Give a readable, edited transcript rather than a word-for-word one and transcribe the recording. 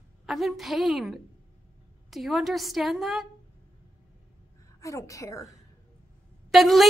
I'm in pain. Do you understand that? I don't care. Then leave!